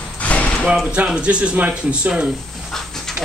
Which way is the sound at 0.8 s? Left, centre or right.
Right.